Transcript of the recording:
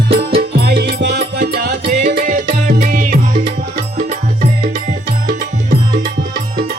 आई बापाच्या सेवेसाठी.